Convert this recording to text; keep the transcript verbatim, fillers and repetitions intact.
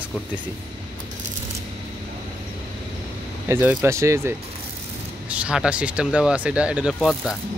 করতেছি। এই যে ওই পাশে যে শাটার সিস্টেম দেওয়া আছে, এটা এটা হলো পর্দা।